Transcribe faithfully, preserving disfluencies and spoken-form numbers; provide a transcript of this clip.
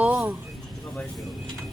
Oh.